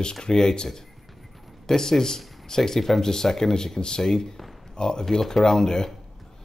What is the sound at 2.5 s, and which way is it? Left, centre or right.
Speech, centre.